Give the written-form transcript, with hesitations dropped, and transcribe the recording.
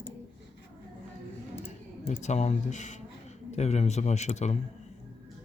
Ve tamamdır. Devremizi başlatalım.